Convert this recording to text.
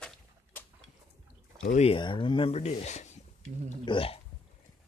Oh yeah, I remember this. Ugh.